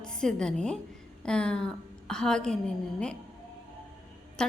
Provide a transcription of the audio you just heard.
ಹಾಗೆಯೇ.